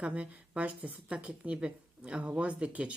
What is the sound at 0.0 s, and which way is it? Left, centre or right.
Speech, right.